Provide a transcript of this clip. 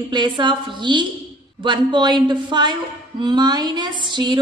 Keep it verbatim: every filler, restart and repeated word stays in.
In place of E one point five minus zero.